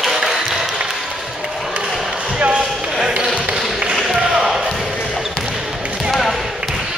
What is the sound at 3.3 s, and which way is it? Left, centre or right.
Tap, right.